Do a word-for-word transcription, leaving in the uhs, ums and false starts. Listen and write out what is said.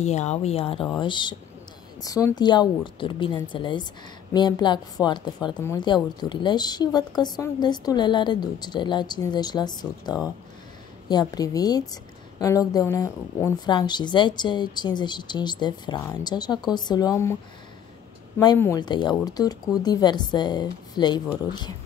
Iau iarăși, sunt iaurturi, bineînțeles. Mie îmi plac foarte, foarte mult iaurturile și văd că sunt destule la reducere, la cincizeci la sută. Ia priviți, în loc de un, un franc și zece, cincizeci și cinci de franci, așa că o să luăm mai multe iaurturi cu diverse flavoruri.